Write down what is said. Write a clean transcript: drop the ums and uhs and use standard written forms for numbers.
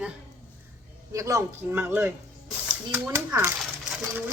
นะ อยากลองกินมากเลย ดีวุ้นค่ะดีวุ้น